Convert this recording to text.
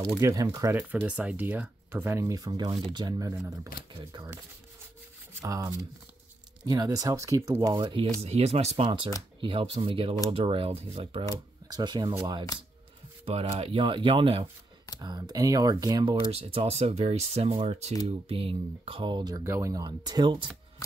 We'll give him credit for this idea, preventing me from going to gen mode. Another black code card. You know, this helps keep the wallet. He is my sponsor. He helps when we get a little derailed. He's like, bro, especially on the lives. But y'all know, if any of y'all are gamblers, it's also very similar to being called or going on tilt.